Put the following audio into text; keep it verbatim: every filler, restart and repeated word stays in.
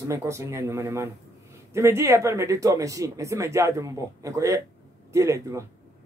Menkɔ so nyɛ nnwom no ma no. Nti megye yɛ pɛ no, mede tɔɔ machine. Mese magya adwom bɔ, mekɔyɛ tailor adwuma.